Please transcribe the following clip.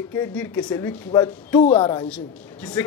Que dire que c'est lui qui va tout arranger.